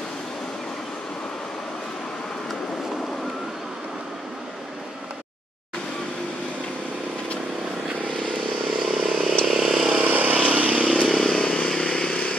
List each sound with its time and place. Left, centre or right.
8.8 s vehicle: centre
9.9 s vehicle: right
11.2 s vehicle: left